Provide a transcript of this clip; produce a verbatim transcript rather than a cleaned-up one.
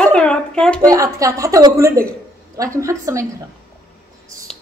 Way adkaatay, xataa waa kula dhegay, laakiin maxaan ka samayn karaa?